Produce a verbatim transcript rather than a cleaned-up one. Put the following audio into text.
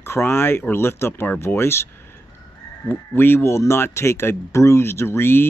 cry or lift up our voice. We will not take a bruised reed.